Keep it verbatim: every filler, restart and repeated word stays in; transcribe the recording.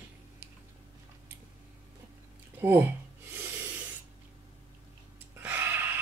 โอ้